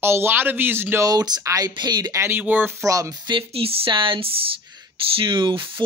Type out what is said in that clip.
A lot of these notes I paid anywhere from 50 cents to